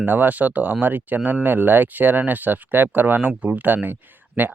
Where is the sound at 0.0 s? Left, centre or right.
Right.